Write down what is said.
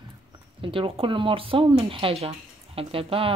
نديرو كل morceau من حاجة. بحال دابا.